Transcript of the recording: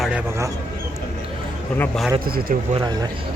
गाड्या बघा, पूर्ण भारतच इथे उभं राहिला आहे.